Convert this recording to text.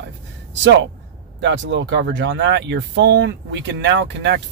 So that's a little coverage on that. Your phone, we can now connect.